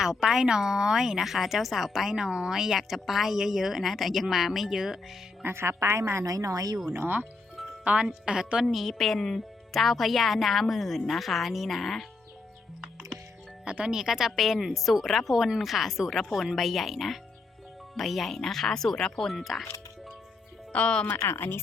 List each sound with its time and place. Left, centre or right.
0.0 s speech: centre
5.4 s a woman's voice: right
6.9 s speech: right
7.9 s speech: centre
8.7 s speech: centre
13.7 s speech: centre
20.7 s speech: left
21.1 s speech: left